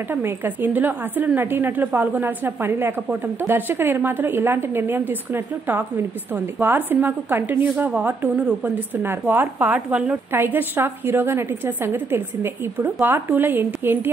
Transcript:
Makers. ఇందులో అసలు నటీనటులు పాల్గొనాల్సిన పని లేకపోవడంతో దర్శక నిర్మాతలు ఇలాంటి నిర్ణయం తీసుకున్నట్లు టాక్ వినిపిస్తోంది. వార్ సినిమాకు కంటిన్యూగా వార్ 2 ను రూపొందిస్తున్నారు. వార్ పార్ట్ 1 లో టైగర్ ష్రాఫ్ హీరోగా నటించిన సంగతి తెలిసిందే. ఇప్పుడు వార్ 2 లో ఎన్టీఆర్.